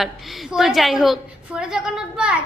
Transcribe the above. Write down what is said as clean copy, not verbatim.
তো যাই হোক, ফোরে যখন উঠবো।